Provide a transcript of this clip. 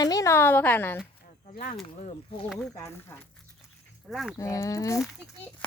มีหนอบ่ค่ะนั่น กำลังเริ่มโผล่คือกันค่ะ กำลังแตก อืม จิกิ